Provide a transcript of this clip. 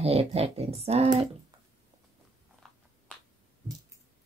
I had packed inside.